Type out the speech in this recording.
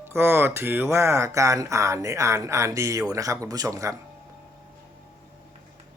ก็ถือว่าการอ่านเนี่ยอ่านดีอยู่นะครับคุณผู้ชมครับ